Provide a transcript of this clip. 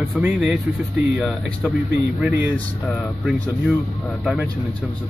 For me, the A350 XWB really brings a new dimension in terms of